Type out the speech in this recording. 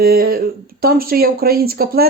Там ще є українська плетка.